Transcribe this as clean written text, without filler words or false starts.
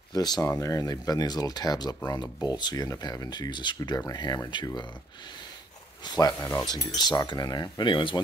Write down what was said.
this on there, and they bend these little tabs up around the bolt, so you end up having to use a screwdriver and a hammer to flatten that out so you get your socket in there. But anyways,